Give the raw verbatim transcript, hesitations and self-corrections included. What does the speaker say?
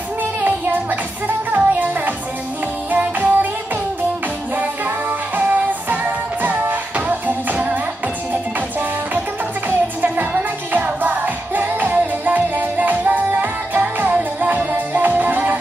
무슨 일이야, 멋지스런 거야. 밤새 네 얼굴이 빙빙빙. 야야에서도 어, 너무 좋아. 미치 같은 표정. 가끔 반짝해. 진짜 너무나 귀여워. 랄랄랄랄랄랄랄랄랄랄랄랄라.